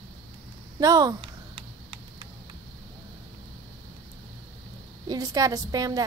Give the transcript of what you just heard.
No. You just gotta spam that.